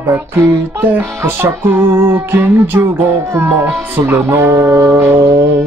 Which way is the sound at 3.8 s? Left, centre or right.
Right.